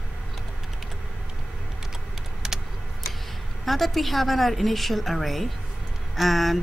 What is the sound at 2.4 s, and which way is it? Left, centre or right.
Vehicle, centre.